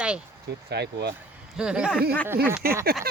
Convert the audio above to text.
สุดสายผัว